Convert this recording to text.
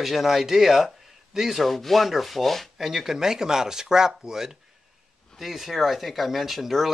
Gives you an idea. These are wonderful, and you can make them out of scrap wood. These here, I think I mentioned earlier.